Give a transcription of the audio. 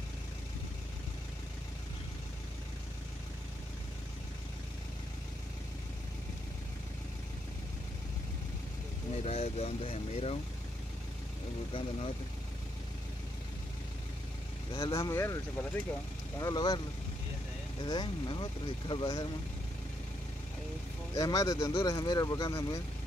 Mira desde dónde se mira el volcán de nosotros. Es el de San Miguel, el chocolatico, cuando lo verlo. Sí, ese es. Ese es, nosotros y calva de hermano. Es más, desde Honduras se mira el volcán de San Miguel.